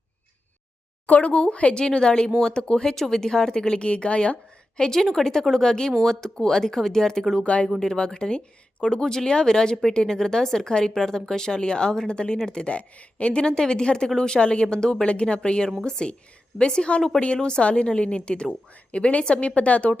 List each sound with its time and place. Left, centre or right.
1.0 s a woman's voice: left
4.8 s speech: centre
7.3 s a woman's voice: left